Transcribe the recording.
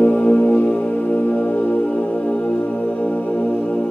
(no speech)